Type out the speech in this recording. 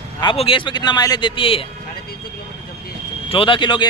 आपको गैस पे कितना माइलेज देती है ये? 350 किलोमीटर चलती है। 14 किलो गैस।